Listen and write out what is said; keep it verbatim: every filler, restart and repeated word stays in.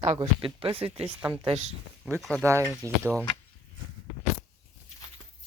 Також підписуйтесь, там теж викладаю відео.